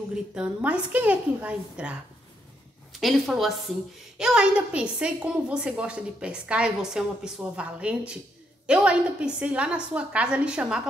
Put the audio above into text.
Gritando, mas quem é que vai entrar? Ele falou assim: eu ainda pensei, como você gosta de pescar e você é uma pessoa valente, eu ainda pensei lá na sua casa lhe chamar para